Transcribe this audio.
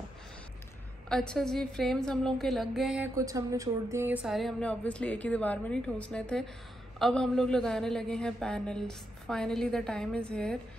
अच्छा जी, फ्रेम्स हम लोगों के लग गए हैं, कुछ हमने छोड़ दिए, ये सारे हमने ऑब्वियसली एक ही दीवार में नहीं ठूंसने थे। अब हम लोग लगाने लगे हैं panels. Finally the time is here.